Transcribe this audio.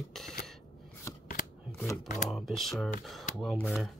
Great Ball, Bisharp, Wilmer.